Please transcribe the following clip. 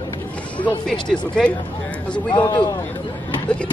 We're gonna fix this, okay? That's what we gonna do. Look at